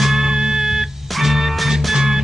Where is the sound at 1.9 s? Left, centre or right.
Centre.